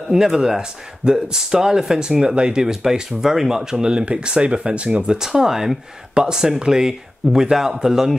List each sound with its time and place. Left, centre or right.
0.4 s speech: centre
2.2 s speech: right
5.0 s speech: centre